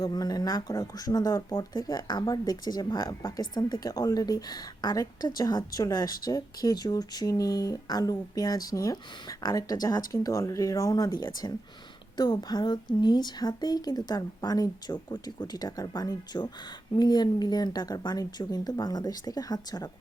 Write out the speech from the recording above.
মানে না করার ঘোষণা দেওয়ার পর থেকে আবার দেখছি যে পাকিস্তান থেকে অলরেডি আরেকটা জাহাজ চলে আসছে, খেজুর, চিনি, আলু, পেঁয়াজ নিয়ে আরেকটা জাহাজ কিন্তু অলরেডি রওনা দিয়েছেন। তো ভারত নিজ হাতেই কিন্তু তার বাণিজ্য, কোটি কোটি টাকার বাণিজ্য, মিলিয়ন মিলিয়ন টাকার বাণিজ্য কিন্তু বাংলাদেশ থেকে হাতছাড়া।